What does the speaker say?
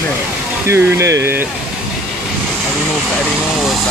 Unit. Any more? Any more?